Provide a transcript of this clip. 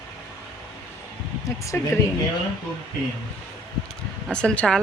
Next green. కేవలం 250. అసలు చాలా.